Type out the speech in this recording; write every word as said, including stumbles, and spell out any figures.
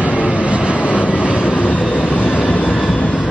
(no speech)